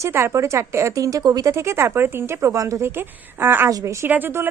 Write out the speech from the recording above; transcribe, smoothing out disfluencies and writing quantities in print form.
তারপরে তিনটে কবিতা থেকে, তারপরে তিনটে প্রবন্ধ থেকে আসবে। সিরাজউদ্দৌলা।